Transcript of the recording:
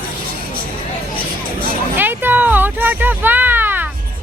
এই তো, ওঠো ওঠো, বাহ।